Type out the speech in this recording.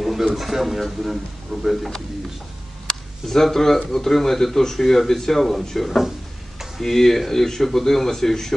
Робили схему, як будемо робити під'їзд. Завтра отримаєте те, що я обіцяв вам вчора. І якщо подивимося, якщо